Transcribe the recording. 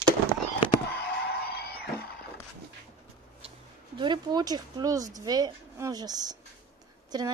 Дори получих плюс 2. Ужас.